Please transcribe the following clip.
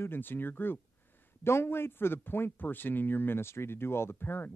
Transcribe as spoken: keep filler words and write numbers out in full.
Students in your group. Don't wait for the point person in your ministry to do all the parent